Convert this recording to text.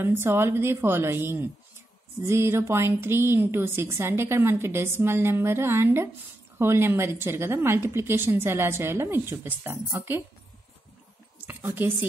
Solve the following 0.3 into 6 అంటే ఇక్కడ మనకి decimal number and whole number ఇచ్చారు కదా, మల్టిప్లికేషన్స్ ఎలా చేయాలో మీకు చూపిస్తాను. Okay, see.